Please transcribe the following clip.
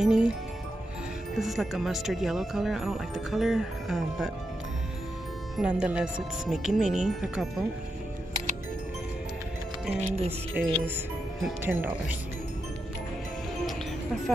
Minnie. This is like a mustard yellow color. I don't like the color, but nonetheless, it's Mickey and Minnie, the couple. And this is $10. I